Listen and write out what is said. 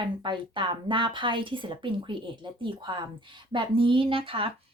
กันไปตามหน้าไพ่ที่ศิลปิน create และตีความแบบนี้นะคะ